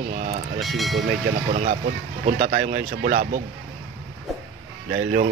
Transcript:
Mga alas 5:30 na po ng hapon. Punta tayo ngayon sa Bulabog. Dahil yung